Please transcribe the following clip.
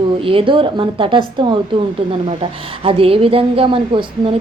ఏదో మన తటస్థం అవుతూ ఉంటుందన్నమాట. అది ఏ విధంగా మనకు వస్తుందని.